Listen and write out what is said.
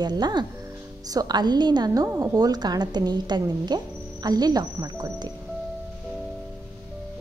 So ಅಲ್ಲಿ ನಾನು hole ಕಾಣುತ್ತೆ ನೀಟಾಗಿ ನಿಮಗೆ, ಅಲ್ಲಿ ಲಾಕ್ ಮಾಡ್ಕೊಳ್ತೀನಿ.